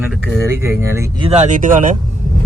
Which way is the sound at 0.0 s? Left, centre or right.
Centre.